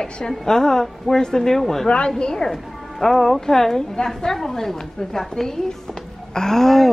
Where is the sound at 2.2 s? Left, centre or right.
Left.